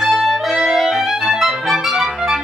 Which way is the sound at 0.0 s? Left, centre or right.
Centre.